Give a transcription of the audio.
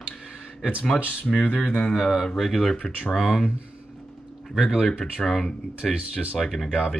It's much smoother than a regular Patron. Regular Patron tastes just like an agave.